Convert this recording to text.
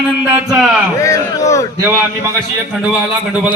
आनंदाचा देवा. आम्ही मगाशी एक खंडोबा आला, खंडोबाला.